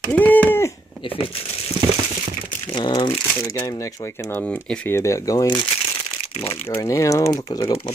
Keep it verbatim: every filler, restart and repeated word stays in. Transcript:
Yeah, iffy. Um, there's a game next week and I'm iffy about going. Might go now because I got my